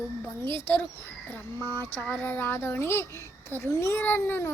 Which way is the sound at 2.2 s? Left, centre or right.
Left.